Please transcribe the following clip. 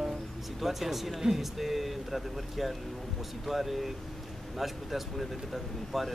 Situația în sine este într-adevăr chiar obositoare, n-aș putea spune decât atât, îmi pare.